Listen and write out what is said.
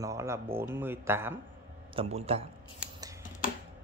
Nó là 48, tầm 48.